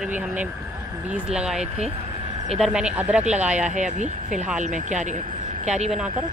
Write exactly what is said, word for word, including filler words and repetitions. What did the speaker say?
भी हमने बीज लगाए थे। इधर मैंने अदरक लगाया है अभी फ़िलहाल में, क्यारी क्यारी बनाकर।